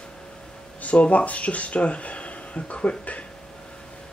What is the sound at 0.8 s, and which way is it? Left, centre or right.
Speech, left.